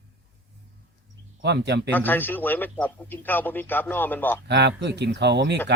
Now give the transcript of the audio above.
ความจำเป็น ถ้าใครซื้อหวยไม่กลับกูกินข้าวบ่มีกลับเนาะแม่นบ่ ครับ คือกินข้าวบ่มี